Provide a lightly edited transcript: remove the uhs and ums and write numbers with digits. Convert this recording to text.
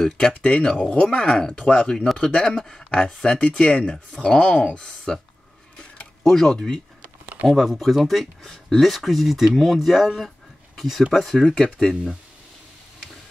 Capitaine Romain, 3 rue Notre-Dame à Saint-Étienne, France. Aujourd'hui, on va vous présenter l'exclusivité mondiale qui se passe chez le Capitaine.